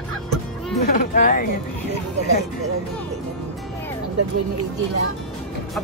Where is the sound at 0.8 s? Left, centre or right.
Left.